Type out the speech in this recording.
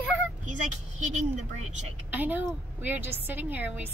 He's like hitting the branch like. I know. We were just sitting here and we